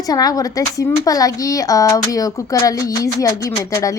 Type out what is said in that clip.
ಚೆನ್ನಾಗಿ ಬರುತ್ತೆ. ಸಿಂಪಲ್ಲಾಗಿ ಕುಕ್ಕರಲ್ಲಿ ಈಸಿಯಾಗಿ ಮೆಥಡಲ್ಲಿ.